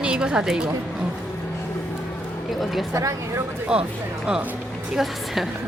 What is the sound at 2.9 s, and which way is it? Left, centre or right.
Speech, right.